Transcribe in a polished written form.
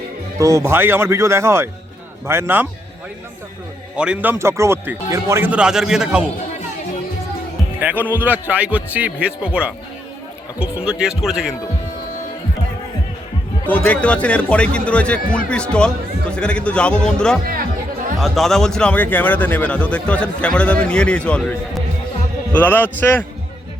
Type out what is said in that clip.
তো ভাই, আমার ভিডিও দেখা হয়, ভাইয়ের নাম অরিন্দম চক্রবর্তী। এরপরে কিন্তু রাজার বিয়েতে খাবো। এখন বন্ধুরা ট্রাই করছি ভেজ পকোড়া, খুব সুন্দর টেস্ট করেছে কিন্তু। তো দেখতে পাচ্ছেন এরপরেই কিন্তু রয়েছে কুলপি স্টল, তো সেখানে কিন্তু যাবো বন্ধুরা। আর দাদা বলছিল আমাকে ক্যামেরাতে নেবে না, তো দেখতে পাচ্ছেন ক্যামেরাতে আমি নিয়ে নিয়েছি অলরেডি। তো দাদা হচ্ছে।